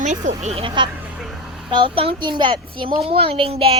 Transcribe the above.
ไม่สุกอีกนะครับ เราต้องกินแบบสีม่วงๆแดงๆ